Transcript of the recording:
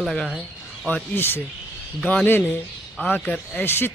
लगा है और इस गाने ने आकर ऐसी।